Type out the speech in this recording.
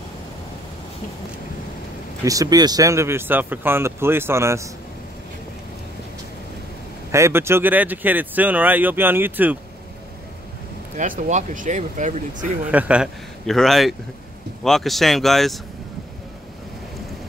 You should be ashamed of yourself for calling the police on us. Hey, but you'll get educated soon, all right? You'll be on YouTube. Yeah, that's the walk of shame if I ever did see one. You're right. Walk of shame, guys.